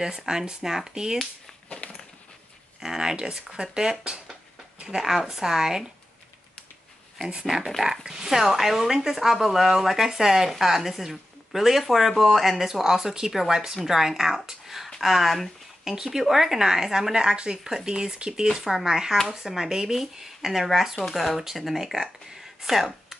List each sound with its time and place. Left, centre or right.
0.3 s speech: centre
1.7 s a sound: left
2.8 s speech: centre
7.2 s speech: centre
15.8 s speech: centre